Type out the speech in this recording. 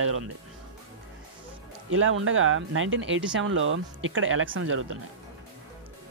దగ్గర ఉంది. ఇలా ఉండగా 1987లో ఇక్కడ ఎలక్షన్ జరుగుతున్నాయి.